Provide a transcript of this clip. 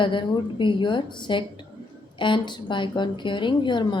Brotherhood be your sect, and by conquering your